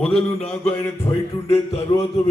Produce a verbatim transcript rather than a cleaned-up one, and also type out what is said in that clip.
మొదలు నాకు ఆయనకు ఫైట్ ఉండే, తర్వాత.